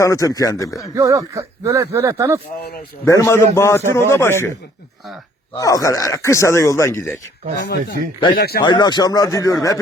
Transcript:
Tanıtım kendimi. Yok yok, böyle böyle tanıt. Benim adım Bahattin Odabaşı. O kadar kısa da yoldan gidelim. Gazeteci. Peki, hayırlı akşamlar diliyorum. Hep.